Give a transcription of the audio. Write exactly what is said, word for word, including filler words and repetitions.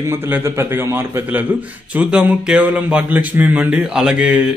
ఎగుమతులు అయితే పెద్దగా మార్పు అయితే లేదు. చూద్దాము కేవలం భాగ్యలక్ష్మి మండి అలాగే.